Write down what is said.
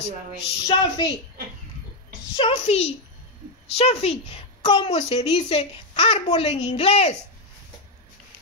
Sophie, Sophie, Sophie, ¿cómo se dice árbol en inglés?